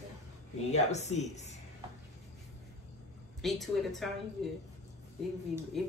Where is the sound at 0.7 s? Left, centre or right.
Left.